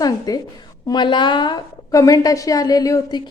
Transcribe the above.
सांगते, मला कमेंट अशी आलेली होती.